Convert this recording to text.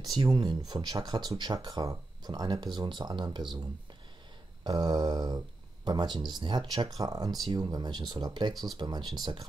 Beziehungen von Chakra zu Chakra, von einer Person zur anderen Person. Bei manchen ist es eine Herzchakra-Anziehung, bei manchen Solarplexus, bei manchen Sakral.